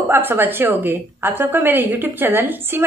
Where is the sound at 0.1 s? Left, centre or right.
Right.